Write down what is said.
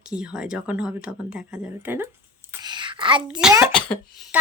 কি হয়, যখন হবে তখন দেখা যাবে, তাই না? আজ।